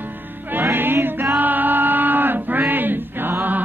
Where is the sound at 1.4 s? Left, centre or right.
Right.